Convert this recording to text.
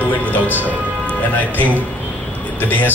Do it without sir. And I think the day has